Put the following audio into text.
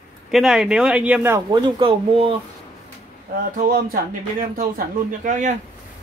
Cái này nếu anh em nào có nhu cầu mua thâu âm sẵn thì bên em thâu sẵn luôn cho các bác nhé.